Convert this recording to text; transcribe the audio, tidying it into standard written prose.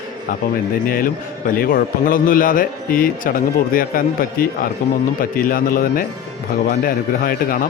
അപ്പം എന്തുതന്നെയായാലും വലിയ കുഴപ്പങ്ങളൊന്നുമില്ലാതെ ഈ ചടങ്ങ് പൂർത്തിയാക്കാൻ പറ്റി, ആർക്കും ഒന്നും പറ്റിയില്ല എന്നുള്ളത് തന്നെ ഭഗവാന്റെ അനുഗ്രഹമായിട്ട് കാണാം.